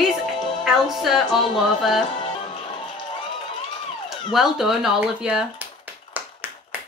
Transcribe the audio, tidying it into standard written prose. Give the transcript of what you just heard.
Elsa all over. Well done, all of you.